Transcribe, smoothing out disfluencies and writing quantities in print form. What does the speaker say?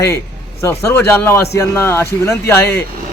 आहे. सर्व जालनावासियांना अशी विनंती आहे.